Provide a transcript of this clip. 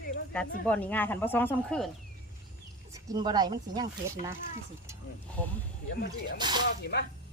กะสิบ่นี่ง่ายคันบ่สองสามคืน สิกินบ่ได้มันสิยังเผ็ดนะมันสิ ขม เดี๋ยวมาสิเอามาต่อสิมา